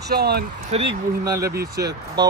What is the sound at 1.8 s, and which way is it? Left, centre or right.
Speech, centre.